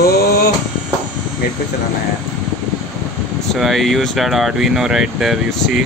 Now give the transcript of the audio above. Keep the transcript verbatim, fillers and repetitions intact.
ओ मेरे को चलाना है। So I used that Arduino right there, you see.